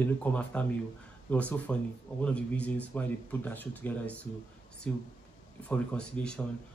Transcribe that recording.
They don't come after me. It was so funny. One of the reasons why they put that show together is to still for reconciliation.